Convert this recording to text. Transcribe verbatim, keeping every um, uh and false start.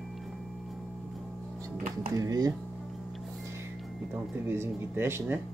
Deixa eu ver aqui T V. Aqui tá um TVzinho de teste, né?